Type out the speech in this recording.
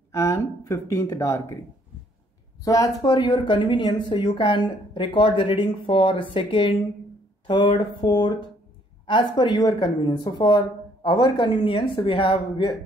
and 15th dark green. So as per your convenience, you can record the reading for second, third, fourth, as per your convenience. So for our convenience, we have